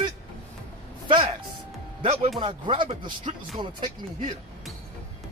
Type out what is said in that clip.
It fast. That way when I grab it, the strength is going to take me here.